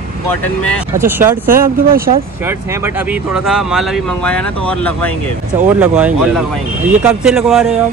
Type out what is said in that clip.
Cotton में। अच्छा, shirts हैं आपके पास? शर्ट्स? शर्ट्स हैं, बट अभी थोड़ा सा माल अभी मंगवाया ना तो और लगवाएंगे। अच्छा, और लगवाएंगे। और लगवाएंगे। ये कब से लगवा रहे हो आप?